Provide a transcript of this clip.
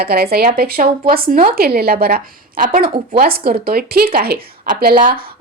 करायचा, यापेक्षा उपवास न केलेला बरा. आपण उपवास करतोय, ठीक आहे, आपल्याला.